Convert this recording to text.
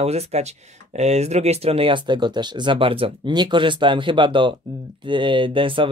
Uzyskać. Z drugiej strony ja z tego też za bardzo nie korzystałem, chyba do densowych.